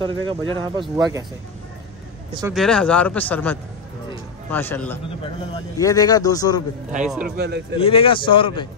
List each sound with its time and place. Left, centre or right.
0.0 s speech: right
2.5 s a man's voice: centre
7.2 s speech: right
7.7 s speech: left